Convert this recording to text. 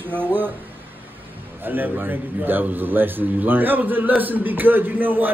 You know what? I never drink and drive. That was a lesson you learned. That was a lesson because you know what?